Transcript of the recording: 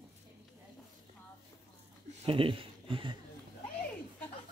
Hey.